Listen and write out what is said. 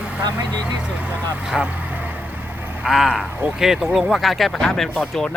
ทำให้ดีที่สุดนะครับ ครับ โอเค ตกลงว่าการแก้ปัญหาแบบตอบโจทย์